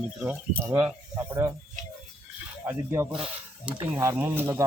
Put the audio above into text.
મિત્રો, હવે આપણે આ જગ્યા પર રૂટિંગ હાર્મોન લગાવ.